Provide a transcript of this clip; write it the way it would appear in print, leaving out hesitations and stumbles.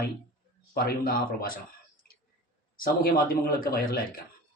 പറയുന്ന ആ പ്രഭാഷണം സാമൂഹ്യ മാധ്യമങ്ങളൊക്കെ വൈറലായിരിക്കാം.